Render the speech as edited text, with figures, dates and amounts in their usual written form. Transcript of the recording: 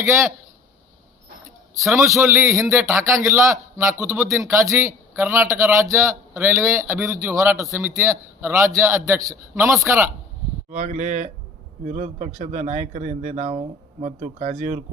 ಶ್ರಮಿಸುವಲ್ಲಿ ಹಿಂದೇಟು ಹಾಕಂಗಿಲ್ಲ. ನಾ ಕುತುಬುದ್ದೀನ್ ಕಾಜಿ, ಕರ್ನಾಟಕ ರಾಜ್ಯ ರೈಲ್ವೆ ಅಭಿವೃದ್ಧಿ ಹೋರಾಟ ಸಮಿತಿಯ ರಾಜ್ಯ ಅಧ್ಯಕ್ಷ. ನಮಸ್ಕಾರ. ಇವಾಗಲೇ ವಿರೋಧ ಪಕ್ಷದ ನಾಯಕರ ಹಿಂದೆ ನಾವು ಮತ್ತು ಕಾಜಿಯವರು.